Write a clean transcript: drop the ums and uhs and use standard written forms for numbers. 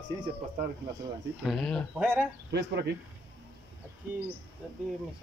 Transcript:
Paciencia para estar en la Salvancita. Fuera. ¿Tú ves por aquí? Aquí vive mi.